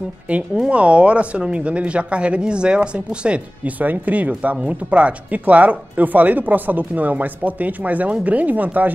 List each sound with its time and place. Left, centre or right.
0.7 s speech: right
3.8 s speech: right